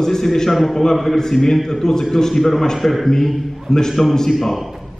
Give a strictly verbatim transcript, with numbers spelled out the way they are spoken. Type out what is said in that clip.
Fazer sem deixar uma palavra de agradecimento a todos aqueles que estiveram mais perto de mim na gestão municipal.